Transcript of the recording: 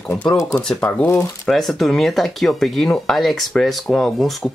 Comprou, quanto você pagou. Pra essa turminha tá aqui, ó, peguei no AliExpress com alguns cupons.